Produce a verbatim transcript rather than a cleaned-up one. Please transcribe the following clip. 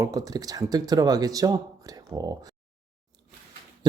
것들이 잔뜩 들어가겠죠. 그리고.